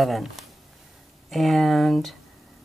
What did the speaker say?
And